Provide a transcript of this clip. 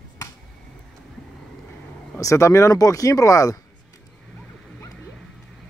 Você tá mirando um pouquinho pro lado.